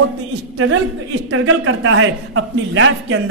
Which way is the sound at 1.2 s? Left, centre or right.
Right.